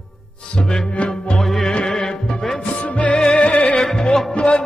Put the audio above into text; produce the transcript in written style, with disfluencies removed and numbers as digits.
Sve moje pesme.